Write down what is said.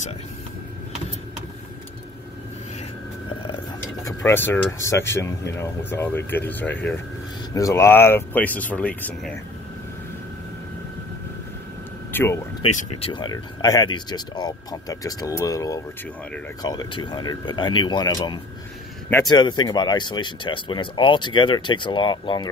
Compressor section, you know, with all the goodies right here. There's a lot of places for leaks in here. 201, basically 200. I had these just all pumped up just a little over 200. I called it 200, but I knew one of them. And that's the other thing about isolation test. When it's all together, it takes a lot longer.